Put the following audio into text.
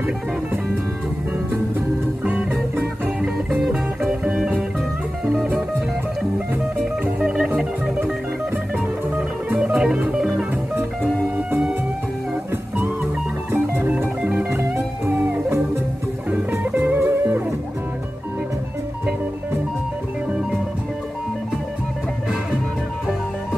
(no speech)